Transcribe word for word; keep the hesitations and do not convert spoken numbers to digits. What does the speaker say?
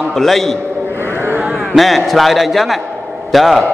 បាលីណែ ឆ្លើយដល់អញ្ចឹងតើ។